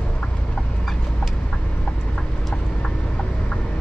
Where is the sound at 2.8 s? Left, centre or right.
Centre.